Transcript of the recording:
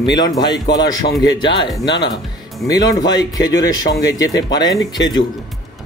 মিলন ভাই কলার সঙ্গে যায়? না না, মিলন ভাই খেজুরের সঙ্গে যেতে পারেন খেজুর।